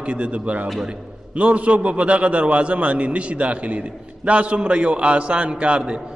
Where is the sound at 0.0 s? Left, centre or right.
Right.